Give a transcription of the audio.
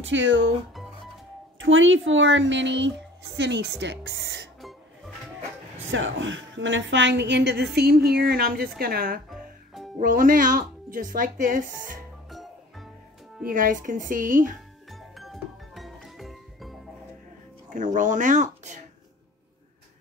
To 24 mini Cinnisticks. So I'm going to find the end of the seam here, and I'm just going to roll them out just like this. You guys can see. I'm going to roll them out.